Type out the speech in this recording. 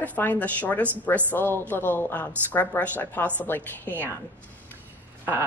To find the shortest bristle little scrub brush I possibly can.